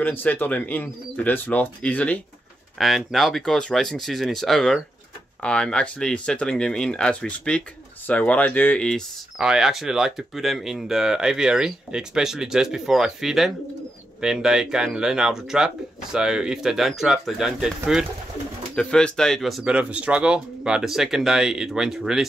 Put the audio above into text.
Couldn't settle them in to this loft easily, and now because racing season is over, I'm actually settling them in as we speak. So what I do is I actually like to put them in the aviary, especially just before I feed them. Then they can learn how to trap. So if they don't trap, they don't get food. The first day it was a bit of a struggle, but the second day it went really